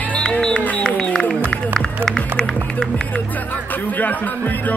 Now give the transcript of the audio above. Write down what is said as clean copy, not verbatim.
Oh. You got some free throws.